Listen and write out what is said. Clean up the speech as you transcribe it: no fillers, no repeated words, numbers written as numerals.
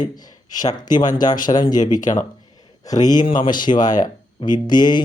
ശക്തി പഞ്ചാക്ഷരം ജപിക്കണം. ഹ്രീം നമഃശിവായ. വിദ്യയും.